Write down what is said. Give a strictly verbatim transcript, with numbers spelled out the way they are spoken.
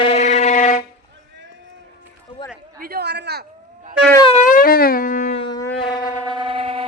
ઉભો રે. બીજો વાર લાવ.